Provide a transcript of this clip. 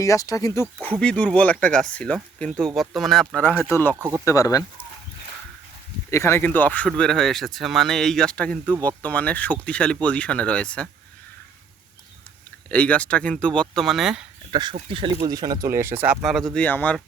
এই গাছটা কিন্তু খুবই দুর্বল একটা গাছ ছিল, কিন্তু বর্তমানে আপনারা হয়তো লক্ষ্য করতে পারবেন এখানে কিন্তু অফশুট বের হয়ে এসেছে। মানে এই গাছটা কিন্তু বর্তমানে শক্তিশালী পজিশনে রয়েছে। এই গাছটা কিন্তু বর্তমানে একটা শক্তিশালী পজিশনে চলে এসেছে। আপনারা যদি আমার